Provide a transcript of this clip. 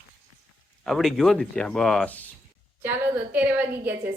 આવડી ગયો દિત્યા, બસ. ચાલો, તો અત્યારે વાગી ગયા છે.